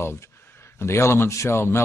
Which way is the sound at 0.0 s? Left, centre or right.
Left.